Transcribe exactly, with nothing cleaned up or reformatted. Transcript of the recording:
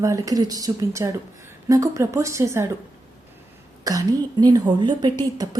వాళ్ళకి రుచి చూపించాడు. నాకు ప్రపోజ్ చేశాడు. కానీ నేను హోల్డ్లో పెట్టి తప్పు.